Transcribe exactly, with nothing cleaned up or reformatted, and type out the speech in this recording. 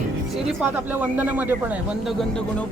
सिरीपाद आपल्या वंदनामध्ये पण आहे, वंद गंध गुण.